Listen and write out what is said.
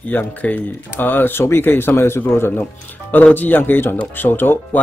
一样可以，手臂可以360度的转动，二头肌一样可以转动，手肘。